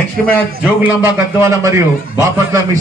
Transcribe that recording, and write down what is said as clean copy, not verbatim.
Next match Jogulamba Gadwal మరియు బాపట్ల.